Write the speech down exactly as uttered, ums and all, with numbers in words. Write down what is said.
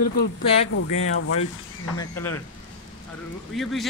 बिल्कुल पैक हो गए हैं वाइट में कलर। और ये पीछे।